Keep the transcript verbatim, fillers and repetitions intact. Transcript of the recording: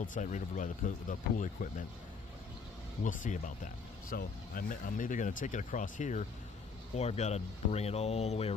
Site right over by the, the pool equipment. We'll see about that. So I'm, I'm either gonna take it across here, or I've gotta bring it all the way around.